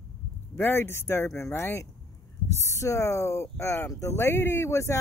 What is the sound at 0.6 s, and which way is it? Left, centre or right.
Speech, left.